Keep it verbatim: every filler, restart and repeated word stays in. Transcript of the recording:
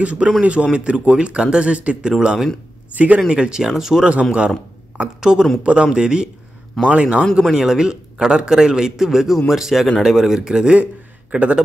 சுப்பிரமணிய சுவாமி திருக்கோவில் கந்தசஷ்டி திருவிழாவின் சிகர நிகழ்ச்சியான சூரசம்ஹாரம் அக்டோபர் முப்பதாம் தேதி மாலை நான்கு மணி அளவில் கடற்கரையில் வைத்து வெகு விமர்சையாக நடைபெறவிருக்கிறது. கிட்டத்தட்ட.